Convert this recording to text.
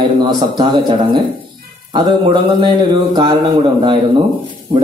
ആയിരുന്നു ആ സപ്താഹ ചടങ്ങ്. അത് മുടങ്ങുന്നതിനൊരു കാരണം കൂടെ ഉണ്ടായിരുന്നു. ഇവിടെ.